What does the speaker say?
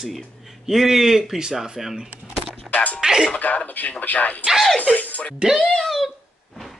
See you. You dig? Peace out, family. Damn.